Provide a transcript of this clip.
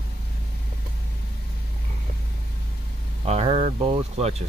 I heard both clutches.